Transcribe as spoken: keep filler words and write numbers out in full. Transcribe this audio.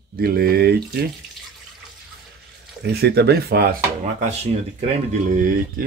De leite. Receita bem fácil, uma caixinha de creme de leite.